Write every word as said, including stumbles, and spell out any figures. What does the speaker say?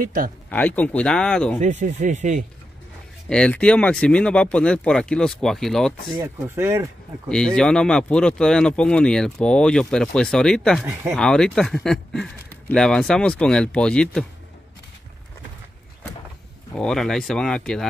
Ay, con cuidado. Sí, sí, sí, sí. El tío Maximino va a poner por aquí los cuajilotes. Sí, a cocer, a cocer. Y yo no me apuro, todavía no pongo ni el pollo, pero pues ahorita, ahorita le avanzamos con el pollito. Órale, ahí se van a quedar.